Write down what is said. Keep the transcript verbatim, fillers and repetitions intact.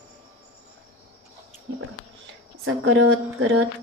हे बघा, असं करत करत.